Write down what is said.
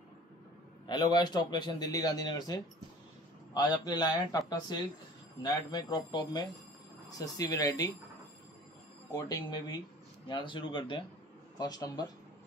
Hello guys, top collection Delhi Gandhinagar से आज आपके लिए लाए हैं टपटा सिल्क नेट में, क्रॉप टॉप में सस्ती वैरायटी, कोटिंग में भी। यहाँ से शुरू करते हैं। First number.